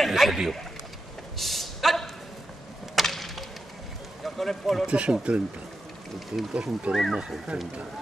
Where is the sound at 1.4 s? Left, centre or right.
Centre.